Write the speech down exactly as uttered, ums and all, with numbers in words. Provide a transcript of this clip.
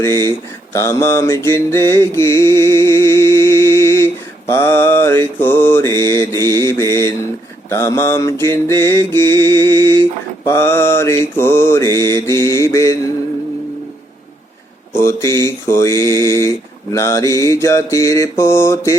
তামাম জিন্দেগি পার করে দিবেন, তামাম জিন্দেগি পার করে দিবেন। পথিক হয়ে নারী জাতির পথে।